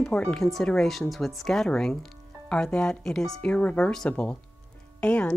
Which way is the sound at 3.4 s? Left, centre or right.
Centre.